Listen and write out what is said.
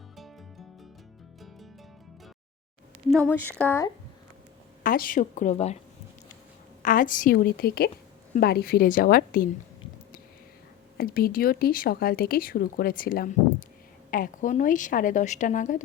নমস্কার, আজ শুক্রবার, আজ সিউড়ি থেকে বাড়ি ফিরে যাওয়ার দিন। আজ ভিডিওটি সকাল থেকেই শুরু করেছিলাম, এখন ওই 10:30 নাগাদ।